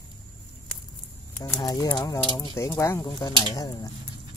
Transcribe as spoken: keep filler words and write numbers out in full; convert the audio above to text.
Hai với không đâu, ông tiễn bán cũng cái này hết rồi nè.